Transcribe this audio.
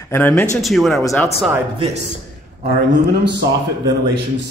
And I mentioned to you when I was outside this, our aluminum soffit ventilation